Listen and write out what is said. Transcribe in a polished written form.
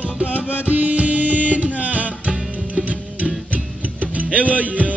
Babadina. Ewoyo.